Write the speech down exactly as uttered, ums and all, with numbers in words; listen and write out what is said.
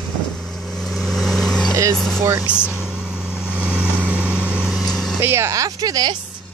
Is the forks. But yeah, after this,